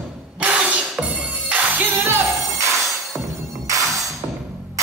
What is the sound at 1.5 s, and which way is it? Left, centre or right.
Music, right.